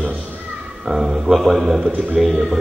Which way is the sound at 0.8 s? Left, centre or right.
Centre.